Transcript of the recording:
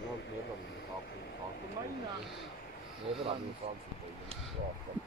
Never having the captain. Never having fancy.